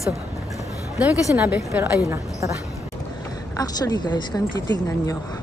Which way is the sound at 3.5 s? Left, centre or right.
Centre.